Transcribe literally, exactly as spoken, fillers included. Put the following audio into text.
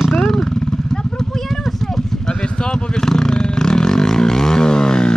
Tym? No próbuję ruszyć. A wiesz co, bo wiesz co...